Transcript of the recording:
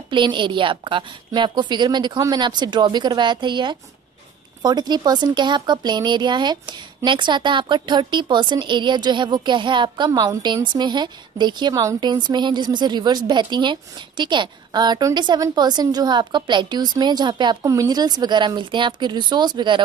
Plain area आपका। मैं आपको फिगर में दिखाऊं, मैंने आपसे ड्रॉ भी करवाया था। ये 43% क्या है आपका प्लेन एरिया है। नेक्स्ट आता है आपका 30% एरिया जो है वो क्या है आपका माउंटेन्स में है। देखिए माउंटेन्स में है जिसमें से रिवर्स बहती हैं, ठीक है। 27% जो है आपका प्लेट्यूज में है, जहाँ पे आपको मिनरल्स वगैरह मिलते हैं, आपके रिसोर्स वगैरह।